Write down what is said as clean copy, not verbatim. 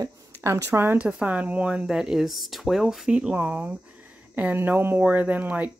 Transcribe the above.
I'm trying to find one that is 12 feet long and no more than like